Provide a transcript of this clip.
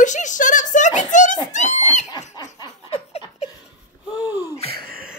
She shut up so I can tell the story.